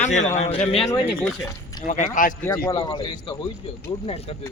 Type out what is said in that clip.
Main હોય ને પૂછે. એમાં કઈ ખાસ નથી. Good night.